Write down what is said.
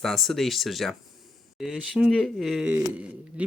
Rezistansı değiştireceğim. Şimdi.